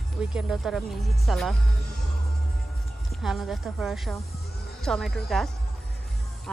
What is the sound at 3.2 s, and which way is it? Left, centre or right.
Speech, centre.